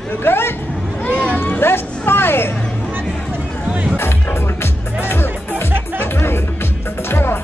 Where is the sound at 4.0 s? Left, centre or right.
Left.